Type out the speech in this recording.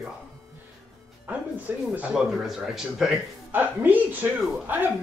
I've been singing the I love the resurrection thing. Me too. I have.